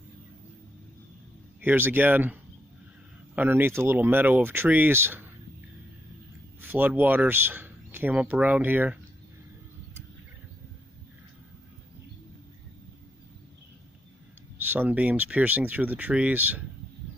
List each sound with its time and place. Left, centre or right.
1.6 s speech: centre
3.3 s speech: centre
6.6 s speech: centre
14.7 s speech: centre